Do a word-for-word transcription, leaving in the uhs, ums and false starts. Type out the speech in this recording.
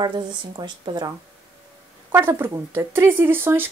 Guardas assim com este padrão. Quarta pergunta. Três edições.